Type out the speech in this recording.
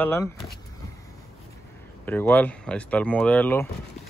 Pero igual, ahí está el modelo.